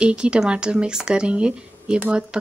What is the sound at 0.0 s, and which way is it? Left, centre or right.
Speech, centre.